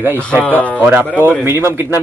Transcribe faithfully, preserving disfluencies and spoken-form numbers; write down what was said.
इस टाइप का। और आपको हाँ बराबर है। मिनिमम कितना।